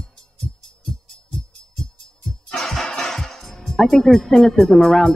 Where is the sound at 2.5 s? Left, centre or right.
Centre.